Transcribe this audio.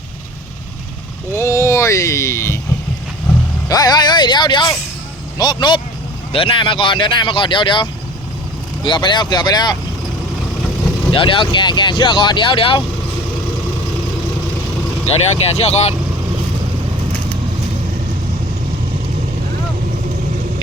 โอ้ย เฮ้ยเฮ้ยเฮ้ยเดี๋ยวเดี๋ยว นบนบเดินหน้ามาก่อน เดินหน้ามาก่อน เดี๋ยวเดี๋ยว เกือบไปแล้ว เกือบไปแล้ว เดี๋ยวเดี๋ยวแกะเชือกก่อน เดี๋ยวเดี๋ยว เดี๋ยวเดี๋ยวแกะเชือกก่อน